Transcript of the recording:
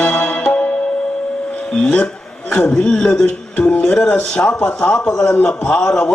ಲೆಕ್ಕವಿಲ್ಲದಷ್ಟು ನೆರರ ಶಾಪ ತಾಪಗಳನ್ನ ಭಾರ.